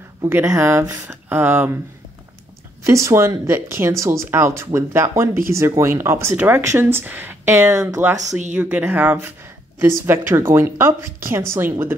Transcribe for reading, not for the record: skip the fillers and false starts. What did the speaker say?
We're going to have this one that cancels out with that one because they're going in opposite directions. And lastly, you're going to have this vector going up, canceling with the